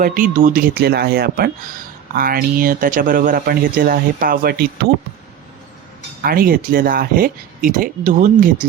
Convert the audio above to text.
वाटी दूध घेतलेलं आहे आपण आणि त्याच्याबरोबर आपण घेतलेलं आहे पाव वाटी तूप आणि घेतलेलं आहे इथे धुवून घेतले.